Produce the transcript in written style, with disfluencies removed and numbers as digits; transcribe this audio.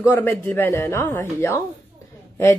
Gourmette البنانه ها هي.